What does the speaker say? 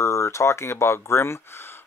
We're talking about Grim.